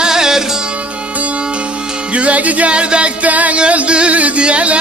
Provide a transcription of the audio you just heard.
Güvegi gerdekten öldü diyeler.